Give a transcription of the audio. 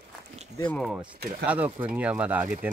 でも知ってる。アド君にはまだあげて。